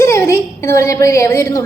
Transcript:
രേവതി എന്ന് പറഞ്ഞപ്പോൾ രേവതി ഒരു